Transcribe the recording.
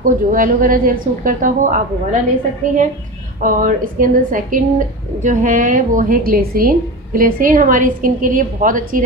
आपको जो aloe vera gel suit करता हो आप वो वाला ले सकती हैं। और इसके अंदर सेकंड जो है वो है ग्लिसरीन। ग्लिसरीन हमारी स्किन के लिए बहुत अच्छी।